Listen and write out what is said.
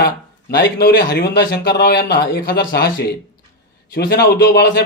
नाईक नवरे हरिवंदा शंकरराव यांना 1600, शिवसेना उद्धव बाळासाहेब.